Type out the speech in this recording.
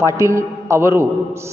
ಪಾಟೀಲ್ ಅವರು.